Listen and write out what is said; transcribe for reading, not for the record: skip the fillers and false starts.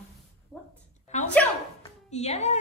What? How Two. Yes.